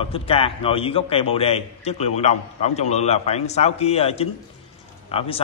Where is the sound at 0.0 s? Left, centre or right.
Centre.